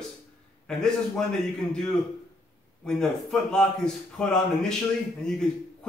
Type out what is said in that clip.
And this is one that you can do when the footlock is put on initially, and you can